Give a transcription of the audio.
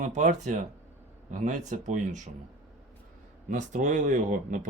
Партія гнеться по-іншому. Настроїли його на